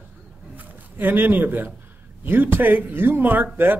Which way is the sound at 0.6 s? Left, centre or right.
Right.